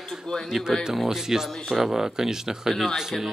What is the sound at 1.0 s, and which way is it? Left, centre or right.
Speech, centre.